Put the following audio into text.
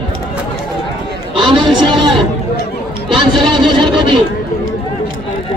अमोल शाह माणसं सरपती.